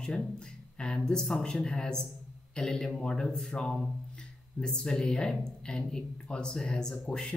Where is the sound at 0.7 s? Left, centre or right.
Centre.